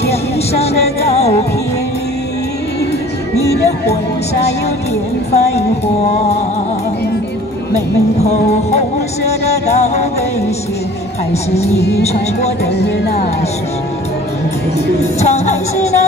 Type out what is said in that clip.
墙上的照片里，你的婚纱有点泛黄，门口红色的高跟鞋还是你穿过的那双，床还是那。